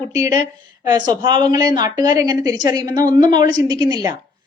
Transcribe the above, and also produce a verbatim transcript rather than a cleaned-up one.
കുട്ടിയുടെ സ്വഭാവങ്ങളെ നാട്ടുകാരെങ്ങനെ തിരിച്ചറിയുമെന്നോ ഒന്നും അവൾ ചിന്തിക്കുന്നില്ല.